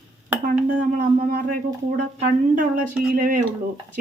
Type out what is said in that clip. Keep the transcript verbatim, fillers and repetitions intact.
പണ്ട് നമ്മൾ അമ്മമാരുടെയൊക്കെ കൂടെ കണ്ടുള്ള ശീലമേ ഉള്ളൂ.